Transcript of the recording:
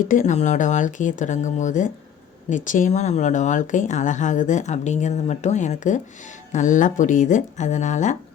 நம்மளோட வாழ்க்கையை தொடங்கும் போது நிச்சயமாக நம்மளோட வாழ்க்கை அழகாகுது அப்படிங்கிறது மட்டும் எனக்கு நல்லா புரியுது. அதனால்.